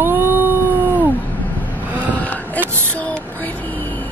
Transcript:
Oh, it's so pretty.